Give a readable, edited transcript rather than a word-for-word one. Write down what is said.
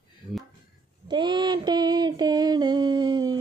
टे टे टे.